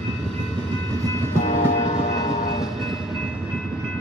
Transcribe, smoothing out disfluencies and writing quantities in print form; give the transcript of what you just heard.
(no speech)